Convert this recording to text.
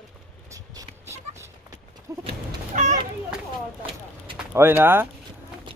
होय ना?